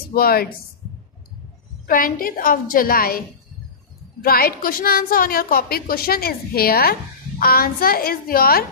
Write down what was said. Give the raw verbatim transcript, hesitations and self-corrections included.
Words. twentieth of July. Write question answer on your copy. Question is here. Answer is your.